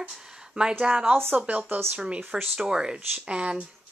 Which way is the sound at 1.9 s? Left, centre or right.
Right.